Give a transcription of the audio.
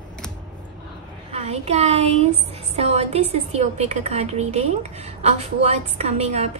Hi guys, so this is your pick a card reading of what's coming up.